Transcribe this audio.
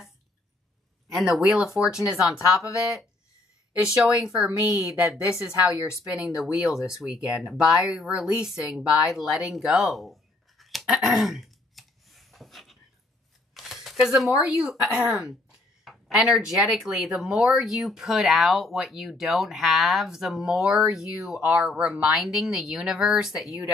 And the Wheel of Fortune is on top of it, is showing for me that this is how you're spinning the wheel this weekend. By releasing, by letting go. Because the more you energetically, the more you put out what you don't have, the more you are reminding the universe that you